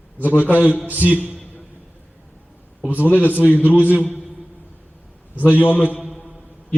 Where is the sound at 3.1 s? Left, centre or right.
Left.